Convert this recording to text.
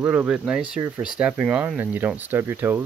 A little bit nicer for stepping on and you don't stub your toes.